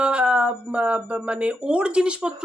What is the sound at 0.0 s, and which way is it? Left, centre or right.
Speech, centre.